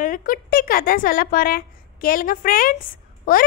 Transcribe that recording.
ஒரு குட்டி கதை சொல்ல போகிறேன், கேளுங்க ஃப்ரெண்ட்ஸ். ஒரு